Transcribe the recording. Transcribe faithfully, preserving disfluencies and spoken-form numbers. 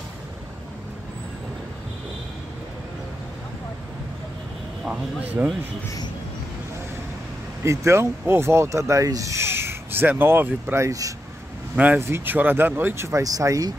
Mar dos Anjos. Então, por volta das dezenove para as, né, vinte horas da noite, vai sair.